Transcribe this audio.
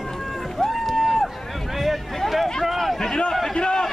Pick it up, pick it up.